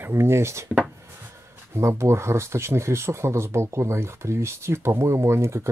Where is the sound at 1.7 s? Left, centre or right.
Right.